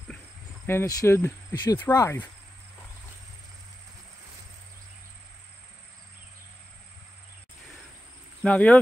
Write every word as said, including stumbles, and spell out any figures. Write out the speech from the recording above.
And it should, it should thrive. Now the other